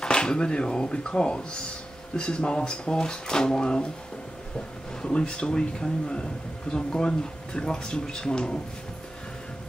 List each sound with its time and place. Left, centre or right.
0.0 s speech: centre